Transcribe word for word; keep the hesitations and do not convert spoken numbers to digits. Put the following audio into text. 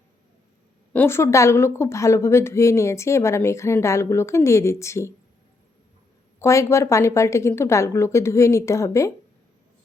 মুসুর ডালগুলো খুব ভালোভাবে ধুয়ে নিয়েছি। এবার আমি এখানে ডালগুলোকে দিয়ে দিচ্ছি। কয়েকবার পানি পাল্টে কিন্তু ডালগুলোকে ধুয়ে নিতে হবে।